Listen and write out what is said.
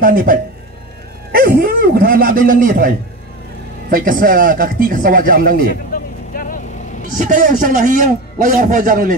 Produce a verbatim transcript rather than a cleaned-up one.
Tani pai. Eh hiu kita la dei nang ni trai. Pai kasa kakti kasa wajam nang ni. Sita yang sang lah yang la ya fa jar.